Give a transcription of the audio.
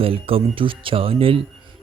Welcome to channel.